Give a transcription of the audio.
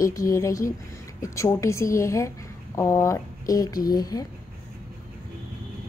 एक ये रही, एक छोटी सी ये है और एक ये है।